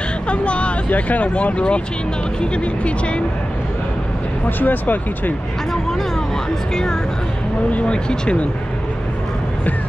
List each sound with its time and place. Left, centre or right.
0.3 s vehicle: left
0.8 s speech: left
4.5 s speech: left
6.7 s speech: centre